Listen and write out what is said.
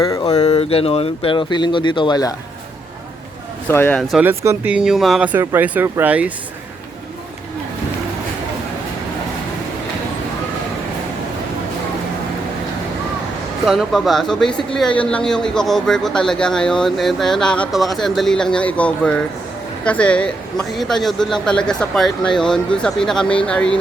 Or ganon. Pero feeling ko dito wala. So ayan. So let's continue, mga ka-surprise surprise. So ano pa ba? So basically ayun lang yung i-cover ko talaga ngayon. And ayun, nakakatawa kasi ang dali lang niyang i-cover. Kasi makikita nyo dun lang talaga sa part na yon, dun sa pinaka main arena.